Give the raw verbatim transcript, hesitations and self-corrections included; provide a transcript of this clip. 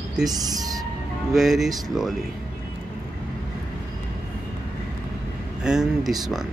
This very slowly, and this one.